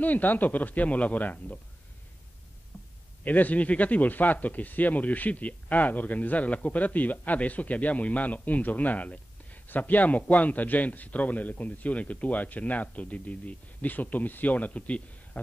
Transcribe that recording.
Noi intanto però stiamo lavorando. Ed è significativo il fatto che siamo riusciti ad organizzare la cooperativa adesso che abbiamo in mano un giornale. Sappiamo quanta gente si trova nelle condizioni che tu hai accennato di sottomissione a tutti.